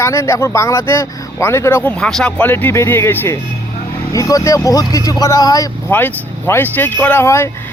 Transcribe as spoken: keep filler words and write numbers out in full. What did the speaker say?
জানেন এখন বাংলাতে অনেক রকম ভাষা কোয়ালিটি বেরিয়ে গেছে। ইকোতে বহুত কিছু করা হয়, voice voice change করা হয়।